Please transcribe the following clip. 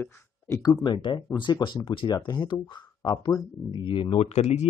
Equipment है उनसे question पूछे जाते हैं, तो आप ये नोट कर लीजिए।